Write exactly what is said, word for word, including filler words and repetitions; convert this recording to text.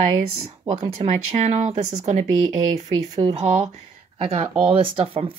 Guys, welcome to my channel. This is going to be a free food haul. I got all this stuff from